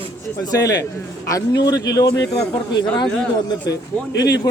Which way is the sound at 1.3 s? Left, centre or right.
Left.